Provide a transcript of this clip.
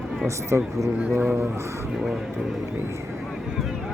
আস্তাগফিরুল্লাহ ওয়া আতুবু ইলাইহি।